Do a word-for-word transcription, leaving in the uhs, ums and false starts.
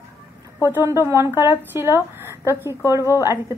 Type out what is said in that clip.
প্রচণ্ড মন খারাপ ছিল, তো কি করব আজকে।